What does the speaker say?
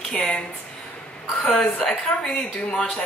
Weekend, because I can't really do much.